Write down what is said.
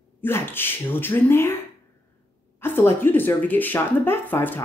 You have children there? I feel like you deserve to get shot in the back 5 times.